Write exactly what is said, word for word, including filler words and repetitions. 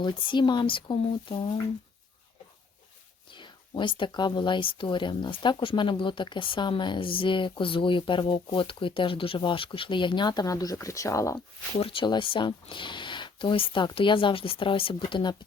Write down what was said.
Молоці мамському, то ось така була історія в нас. Також в мене було таке саме з козою, первокоткою, теж дуже важко йшли ягнята, вона дуже кричала, корчилася. То ось так, то я завжди стараюся бути на.